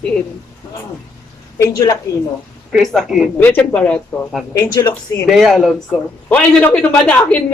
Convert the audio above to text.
Angel Aquino. Chris Aquino. Richard Barreto. Angel Locsin. Bea Alonzo. Why, hindi na kinuba na akin.